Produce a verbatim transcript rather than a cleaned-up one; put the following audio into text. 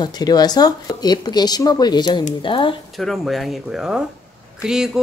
데려와서 예쁘게 심어볼 예정입니다. 저런 모양이고요. 그리고